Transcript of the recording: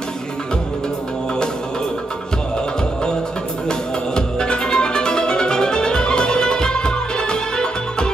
Hatıra.